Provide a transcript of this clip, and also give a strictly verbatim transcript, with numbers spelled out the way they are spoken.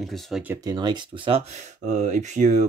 Que ce soit Captain Rex, tout ça. Euh, et puis euh,